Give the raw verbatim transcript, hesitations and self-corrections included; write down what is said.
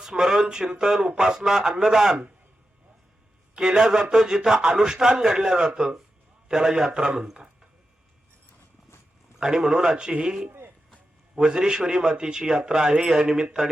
स्मरण, चिंतन, उपासना, अन्नदान केल्या जातं, जिथं अनुष्ठान घडल्या जातं त्याला यात्रा म्हणतात. आणि म्हणून आजची ही वज्रेश्वरी मातेची यात्रा आहे. या निमित्ताने.